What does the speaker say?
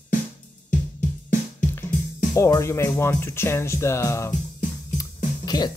Or you may want to change the kit.